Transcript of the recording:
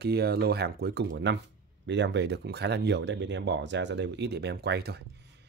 Cái lô hàng cuối cùng của năm bên em về được cũng khá là nhiều đây, bên em bỏ ra ra đây một ít để bên em quay thôi.